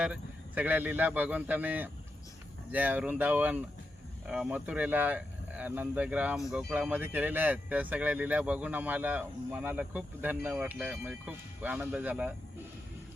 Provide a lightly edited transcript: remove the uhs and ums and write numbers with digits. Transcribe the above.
सगळ्या लीला भगवंताने ज्या वृंदावन, मथुरेला, नंदग्राम, गोकुळामध्ये केलेल्या आहेत, त्या सगळ्या लीला बघून आम्हाला मनाला खूप धन्य वाटलं, म्हणजे खूप आनंद झाला.